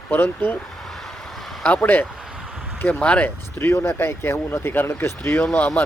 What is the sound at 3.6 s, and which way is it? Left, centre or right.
Speech, left.